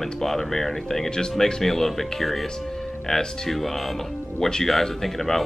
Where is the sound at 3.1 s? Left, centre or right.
Centre.